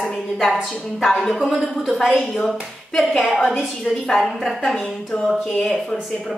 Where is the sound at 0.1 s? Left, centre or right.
Centre.